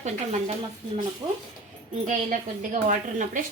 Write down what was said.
కొంచెం మందం వస్తుంది మనకు. ఇంకా ఇలా కొద్దిగా వాటర్ ఉన్నప్పుడే.